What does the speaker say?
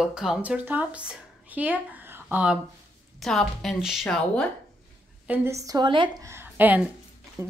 Countertops here, tub and shower in this toilet, and